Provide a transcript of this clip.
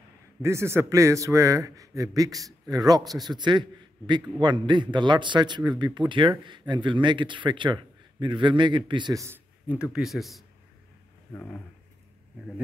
This is a place where a big rocks, I should say, big one, the large size will be put here and will make it fracture. It will make it pieces, into pieces.